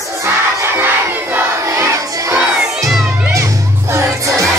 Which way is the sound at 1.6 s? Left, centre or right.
Right.